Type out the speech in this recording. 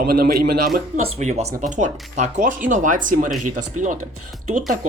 Іменами на свої власні платформи. Також інновації мережі та спільноти. Тут також.